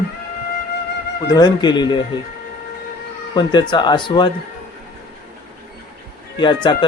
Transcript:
उधळण केलेली आहे, पण त्याचा आस्वाद या चाकर.